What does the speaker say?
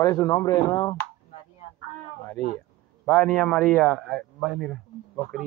¿Cuál es su nombre de nuevo? María. María. Va, niña María. Vaya, mira. Vos querías.